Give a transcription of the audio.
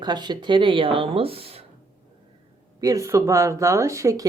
Kaşığı tereyağımız, 1 su bardağı şeker.